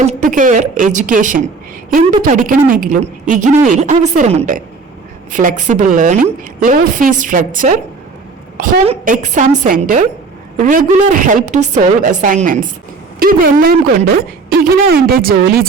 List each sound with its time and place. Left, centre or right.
0.0 s a woman's voice: right